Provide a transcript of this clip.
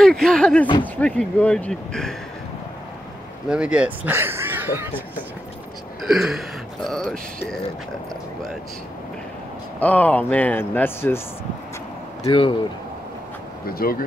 My God, this is freaking gorgeous. Let me guess. Oh shit, how much? Oh man, that's just, dude. The Joker?